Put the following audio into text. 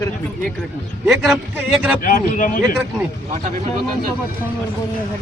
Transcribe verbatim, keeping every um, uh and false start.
एक रकमी, एक रक एक रकमी, एक रकमी.